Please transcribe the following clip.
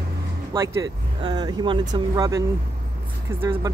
liked it. He wanted some rubbing because there's a bunch